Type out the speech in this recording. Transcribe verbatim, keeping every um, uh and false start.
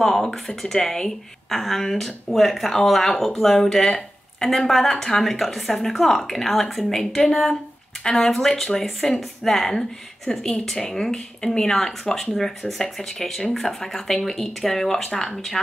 Vlog for today and work that all out, upload it. And then by that time it got to seven o'clock and Alex had made dinner. And I've literally, since then, since eating, and me and Alex watched another episode of Sex Education, because that's like our thing, we eat together, we watch that and we chat.